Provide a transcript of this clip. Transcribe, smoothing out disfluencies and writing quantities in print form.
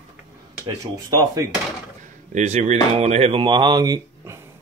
That's all stuffing. There's everything I want to have in my hangi.